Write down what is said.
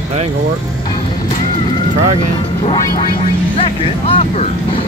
That ain't gonna work. Try again. Second offer.